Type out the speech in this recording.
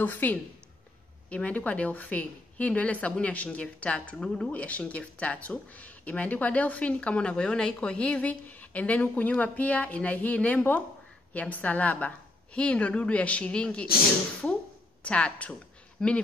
Delphine. Imeandikwa Delphine. Hii ndio ile sabuni ya shilingi 3000, dudu ya shilingi 3000. Imeandikwa Delphine kama unavyoiona iko hivi, and then huku nyuma pia ina hii nembo ya msalaba. Hii ndio dudu ya shilingi 3000. Mimi.